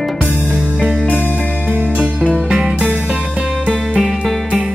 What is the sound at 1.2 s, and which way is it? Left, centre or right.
Music, right.